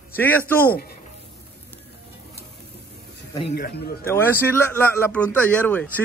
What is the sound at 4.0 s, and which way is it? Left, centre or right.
A man's voice, centre.